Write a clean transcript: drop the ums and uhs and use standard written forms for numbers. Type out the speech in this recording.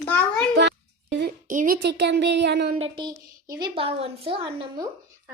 ఇవి చికెన్ బిర్యానీ వండటి, ఇవి బౌన్స్ అన్నము.